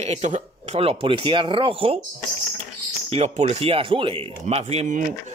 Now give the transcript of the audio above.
Estos son los policías rojos y los policías azules. Más bien.